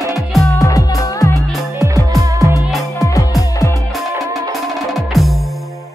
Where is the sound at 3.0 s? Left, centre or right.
Left.